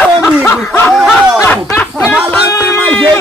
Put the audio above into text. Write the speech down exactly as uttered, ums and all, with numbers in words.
Amigo. Não, mas lá não tem mais jeito.